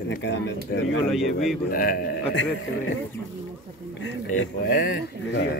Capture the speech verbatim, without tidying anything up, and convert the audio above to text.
Y yo la llevé, a tres te vengo. Sí, pues. Le dije.